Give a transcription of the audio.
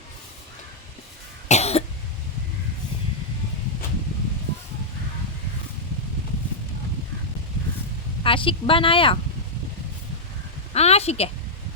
Ashiq ബനായ ആഷിക്കേ.